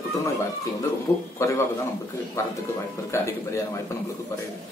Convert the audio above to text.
புற்றுநோய் வாய்ப்புகள் வந்து ரொம்ப குறைவாக தான் நம்மளுக்கு வரதுக்கு வாய்ப்பு இருக்கு. அதிகப்படியான வாய்ப்பு நம்மளுக்கு குறையுது.